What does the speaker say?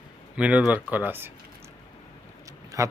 Mirror work করা আছে।